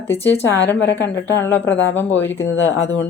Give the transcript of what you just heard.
കത്തിച്ച് ചാരം വരെ കണ്ടിട്ടാണല്ലോ പ്രതാപം പോയിരിക്കുന്നത്. അതുകൊണ്ട്.